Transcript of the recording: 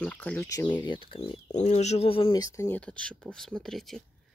Колючими ветками. У него живого места нет от шипов, смотрите.